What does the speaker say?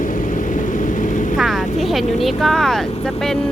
ค่ะที่เห็นอยู่นี้ก็จะเป็น